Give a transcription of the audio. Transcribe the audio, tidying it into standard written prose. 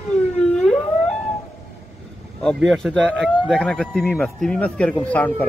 Viewers, এটা দেখেন একটা তিমি মাছ। তিমি মাছ কিরকম সাউন্ড করে।